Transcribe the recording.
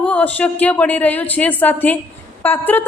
અશક્ય બની રહ્યું છે. સાથે પાત્રતા.